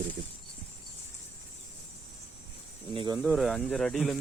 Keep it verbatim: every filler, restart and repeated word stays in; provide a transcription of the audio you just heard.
இருக்குது. இன்றைக்கி வந்து ஒரு அஞ்சரை அடியிலேருந்து.